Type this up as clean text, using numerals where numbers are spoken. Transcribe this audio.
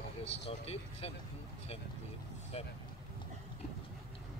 Starttid 15.55.